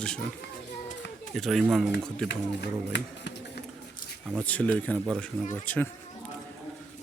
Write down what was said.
এটা ইমাম এবং খতিব আমার বড় ভাই। আমার ছেলে ওইখানে পড়াশোনা করছে।